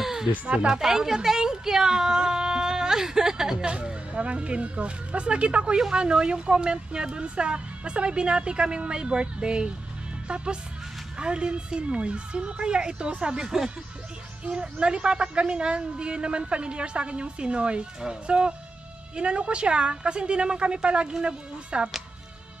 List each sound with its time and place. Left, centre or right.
0.0 s a sound: centre
0.7 s a woman's voice: centre
3.7 s a woman's voice: right
5.8 s a woman's voice: centre
13.4 s speech: centre
14.4 s a woman's voice: right